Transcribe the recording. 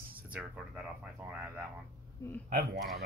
Since I recorded that off my phone, I have that one. I have one other.